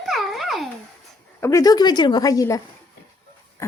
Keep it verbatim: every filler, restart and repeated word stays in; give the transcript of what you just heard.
அப்படி தூக்கி வச்சிருங்க கையில்.